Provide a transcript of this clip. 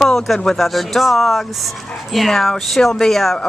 Good with other dogs. You know, she'll be a